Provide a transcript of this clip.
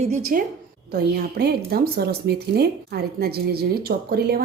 લીધી છે. તો અહીંયા આપણે એકદમ સરસ મેથીને આ રીતના ઝીણી ઝીણી ચોપ કરી લેવાની.